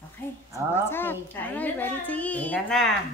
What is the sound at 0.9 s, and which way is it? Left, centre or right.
A woman's voice, centre.